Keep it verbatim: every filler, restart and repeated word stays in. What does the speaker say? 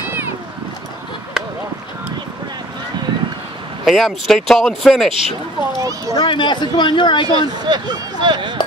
Hey, Em, stay tall and finish. You're all right, Madison. Come on, you're all right. Go on. Six, six.